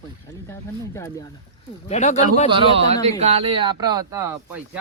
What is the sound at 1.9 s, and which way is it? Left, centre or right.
Speech, centre.